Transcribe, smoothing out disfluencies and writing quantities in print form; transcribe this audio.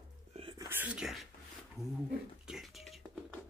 Öksüz gel. Gel gel gel.